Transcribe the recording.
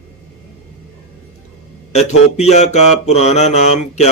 Ethiopia का पुराना नाम क्या